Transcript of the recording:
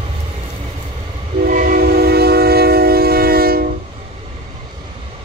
(no speech)